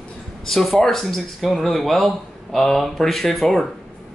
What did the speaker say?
So far, it seems like it's going really well. Pretty straightforward.